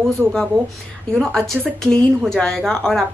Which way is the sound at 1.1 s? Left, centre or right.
Centre.